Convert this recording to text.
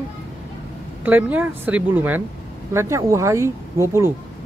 Klaimnya 1000 lumen, LED-nya UHI 20.